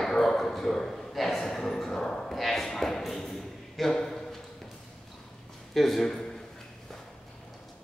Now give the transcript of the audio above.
Girl Couture. That's a good girl. That's my baby. Here. Here's you.